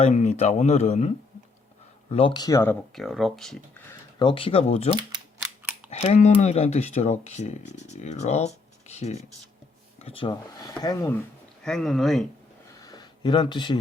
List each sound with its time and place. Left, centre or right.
0.0 s speech: left; by 2.7 s centre
2.9 s speech: centre
4.2 s speech: left
11.6 s speech: centre
12.8 s a sound: centre